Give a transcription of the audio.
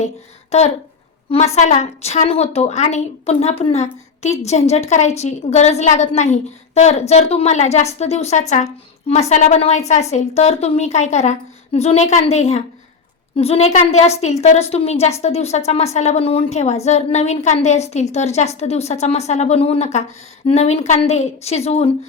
तर मसाला छान होतो आणि पुन्हा पुन्हा तीच झंझट करायची गरज लागत नाही. तर जर तुम्हाला जास्त दिवसाचा मसाला बनवायचा असेल तर तुम्ही काय करा, जुने कांदे घ्या. जुने कांदे असतील तरच तुम्ही जास्त दिवसाचा मसाला बनवून ठेवा. जर नवीन कांदे असतील तर जास्त दिवसाचा मसाला बनवू नका. नवीन कांदे शिजवून.